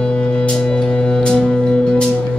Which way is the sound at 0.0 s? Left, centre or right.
Centre.